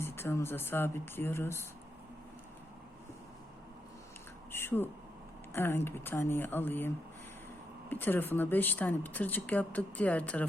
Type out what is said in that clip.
Tığımıza sabitliyoruz. Şu herhangi bir taneyi alayım. Bir tarafına 5 tane pıtırcık yaptık. Diğer tarafına.